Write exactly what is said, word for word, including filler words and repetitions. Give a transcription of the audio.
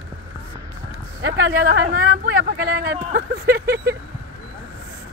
Es que al día de hoy no eran puya para que le den el pase.